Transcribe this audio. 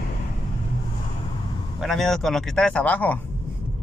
Bueno, amigos, con los cristales abajo.